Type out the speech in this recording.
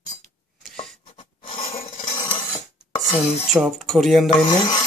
Some chopped coriander in there.